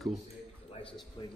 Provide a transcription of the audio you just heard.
Cool. The license plate.